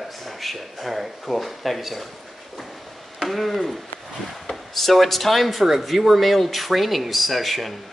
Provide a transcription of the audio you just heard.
Oh shit. Alright, cool. Thank you, sir. So it's time for a viewer mail training session.